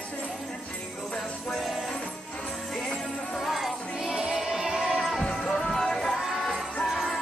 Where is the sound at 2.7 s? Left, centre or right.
Centre.